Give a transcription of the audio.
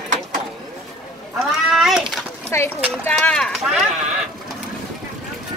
อะไร ใส่ถุงจ้า